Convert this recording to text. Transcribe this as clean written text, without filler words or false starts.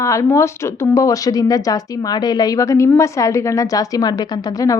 Almost ತುಂಬ ವರ್ಷದಿಂದ ಜಾಸ್ತಿ ಮಾಡೇ ಇಲ್ಲ. ಇವಾಗ ನಿಮ್ಮ ಸ್ಯಾಲ್ರಿಗಳನ್ನ ಜಾಸ್ತಿ ಮಾಡಬೇಕಂತಂದರೆ ನಾವು.